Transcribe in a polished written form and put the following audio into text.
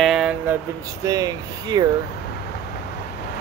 And I've been staying here.